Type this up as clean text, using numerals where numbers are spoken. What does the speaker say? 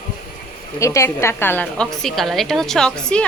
এটা একটা colour, oxy colour, এটা হচ্ছে অক্সি।